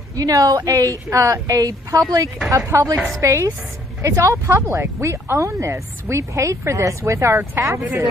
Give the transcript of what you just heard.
You know, a public space. It's all public. We own this. We paid for this with our taxes.